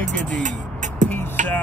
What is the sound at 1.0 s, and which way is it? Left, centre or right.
Music, left.